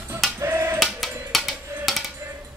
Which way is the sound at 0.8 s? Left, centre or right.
Centre.